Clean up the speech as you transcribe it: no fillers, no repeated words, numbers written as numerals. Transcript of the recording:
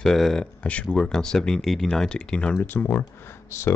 I should work on 1789 to 1800 some more. So.